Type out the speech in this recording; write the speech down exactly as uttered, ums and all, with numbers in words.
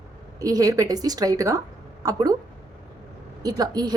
ఈ హెయిర్ పెట్టేసి స్ట్రైట్గా అప్పుడు ఇట్లా ఈ.